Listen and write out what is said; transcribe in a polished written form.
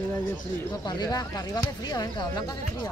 No, para arriba hace frío, ¿eh? En Cabo Blanco hace frío.